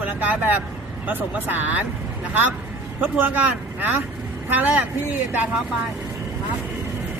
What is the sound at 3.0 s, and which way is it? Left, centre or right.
Speech, right.